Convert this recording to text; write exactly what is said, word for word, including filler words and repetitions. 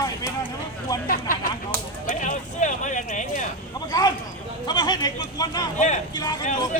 ไปนั่นนะกวนหนาหนังเขา ไปเอาเสื้อมาจากไหนเนี่ย กรรมการทำไมให้เด็กมากวนหน้าเขากีฬากันอยู่